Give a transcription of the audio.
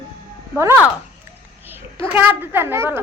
বলো, মুখে হাত দিতে নাই, বলো।